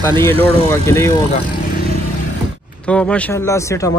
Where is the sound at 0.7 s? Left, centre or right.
Centre.